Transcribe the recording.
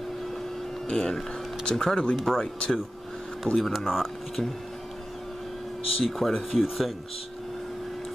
And it's incredibly bright too, believe it or not. You can see quite a few things.